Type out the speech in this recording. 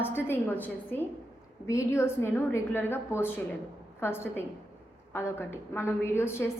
First thing వచ్చేసి videos నేను రెగ్యులర్గా పోస్ట్ చేయలేదు. ఫస్ట్ థింగ్ అదొకటి. మనం వీడియోస్ చేస్తే.